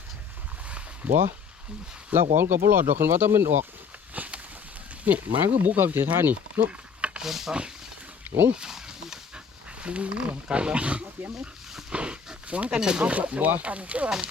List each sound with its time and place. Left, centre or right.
1.0 s speech: right
2.1 s speech: right
4.1 s a sound: right
5.0 s speech: right
5.5 s speech: right
6.7 s a sound: right
7.2 s speech: centre
8.5 s a sound: centre
9.8 s speech: right
11.3 s dog: centre
11.9 s speech: right